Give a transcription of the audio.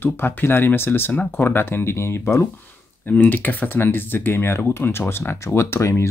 Papillary muscles እና chordae tendineae የሚባሉ እንዲከፈትና እንዲዘጋ የሚያደርጉ ጡንቻዎች ናቸው፣ ወጥሮ የሚይዙ።